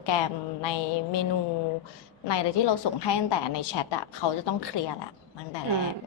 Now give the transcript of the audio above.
แกรมในเมนูในอะไรที่เราส่งให้ตั้งแต่ในแชทอะเขาจะต้องเคลียร์แหละตั้งแต่แรก